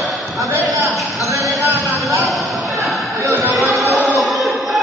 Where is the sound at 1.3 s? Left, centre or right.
Right.